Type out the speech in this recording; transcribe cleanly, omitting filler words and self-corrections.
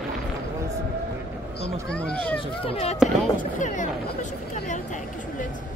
الكاميرا تاعي، شوف الكاميرا، شوف الكاميرا تاعك كيش ولات.